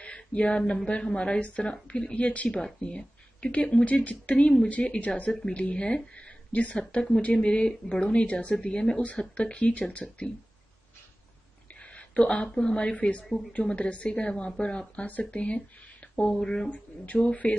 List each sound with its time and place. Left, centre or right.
0.0 s a sound: left
0.8 s a woman's voice: left
6.1 s a sound: left
6.8 s a woman's voice: left
11.8 s a woman's voice: left
16.3 s speech: centre
16.7 s speech: left